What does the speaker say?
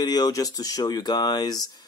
Video just to show you guys.